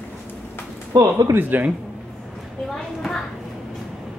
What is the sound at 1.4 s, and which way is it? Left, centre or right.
Speech, right.